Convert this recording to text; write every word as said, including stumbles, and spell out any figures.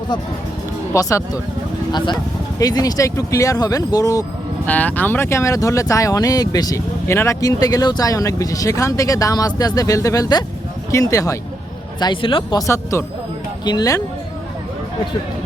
পঁচাত্তর। আচ্ছা, এই জিনিসটা একটু ক্লিয়ার হবেন। গরু আহ, আমরা ক্যামেরা ধরলে চাই অনেক বেশি, এনারা কিনতে গেলেও চাই অনেক বেশি, সেখান থেকে দাম আস্তে আস্তে ফেলতে ফেলতে কিনতে হয়। চাইছিল পঁচাত্তর, কিনলেন একষট্টি।